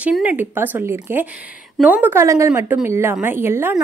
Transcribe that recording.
சின்ன டிப்பாக சொல்லியிருக்கேன். நோன்பு காலங்கள் மட்டும் இல்லாமல் எல்லா